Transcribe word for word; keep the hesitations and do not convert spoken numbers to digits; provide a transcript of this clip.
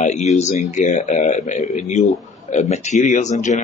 Using uh, uh, new materials in general.